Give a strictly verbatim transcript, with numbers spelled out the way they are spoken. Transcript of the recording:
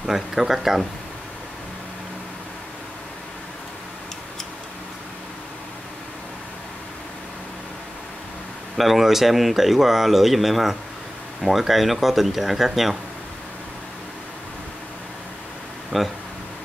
Này, kéo cắt cành. Đây mọi người xem kỹ qua lưỡi giùm em ha. Mỗi cây nó có tình trạng khác nhau. Đây.